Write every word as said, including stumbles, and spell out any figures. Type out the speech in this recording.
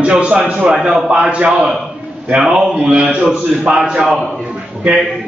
就算出来叫八焦耳，两欧姆呢就是八焦耳，OK。